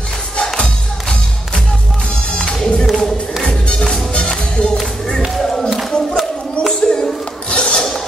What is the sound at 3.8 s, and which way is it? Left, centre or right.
Music, centre.